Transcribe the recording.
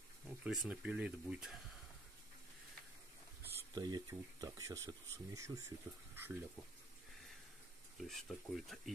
Ну, то есть на пиле это будет стоять вот так. Сейчас я тут совмещу всю эту шляпу. То есть такой вот.